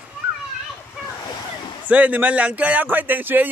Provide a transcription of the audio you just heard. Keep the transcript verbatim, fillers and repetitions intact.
所以你们两个要快点学。